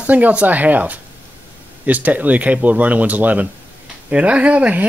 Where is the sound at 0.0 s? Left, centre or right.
Right.